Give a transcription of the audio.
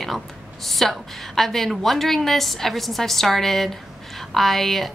So I've been wondering this ever since I've started. I